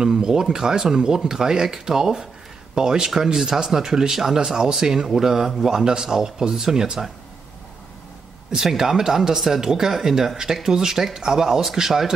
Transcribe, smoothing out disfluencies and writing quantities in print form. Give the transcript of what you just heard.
Einem roten Kreis und einem roten Dreieck drauf. Bei euch können diese Tasten natürlich anders aussehen oder woanders auch positioniert sein. Es fängt damit an, dass der Drucker in der Steckdose steckt, aber ausgeschaltet.